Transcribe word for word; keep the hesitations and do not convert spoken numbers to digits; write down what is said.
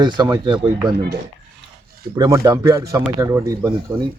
సంబంధించిన ఒక ఇబ్బంది ఉండే, ఇప్పుడేమో డంప్ యార్డ్కి సంబంధించినటువంటి ఇబ్బందితోని.